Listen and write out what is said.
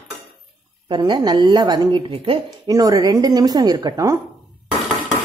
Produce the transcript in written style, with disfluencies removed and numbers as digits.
பாருங்க, நல்லா வதங்கிட்டு இருக்கு. இன்னும் ஒரு 2 நிமிஷம் இருக்கட்டும்.